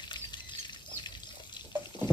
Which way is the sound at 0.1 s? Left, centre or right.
Centre.